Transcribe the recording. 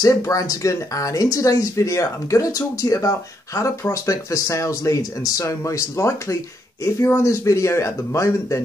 Sid Brantigan, and in today's video I'm going to talk to you about how to prospect for sales leads. And so most likely, if you're on this video at the moment, then